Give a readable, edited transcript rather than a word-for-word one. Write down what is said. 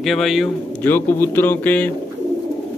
ठीक है भाइयों, जो कबूतरों के।